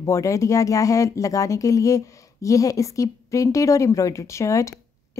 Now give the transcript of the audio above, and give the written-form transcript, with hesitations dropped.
Border दिया गया है लगाने के लिए। ये है इसकी प्रिंटेड और एम्ब्रॉयडर्ड शर्ट।